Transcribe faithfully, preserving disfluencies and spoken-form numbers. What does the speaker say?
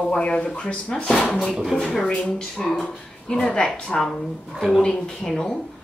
Away over Christmas, and we put her into, you know, that um, boarding kennel.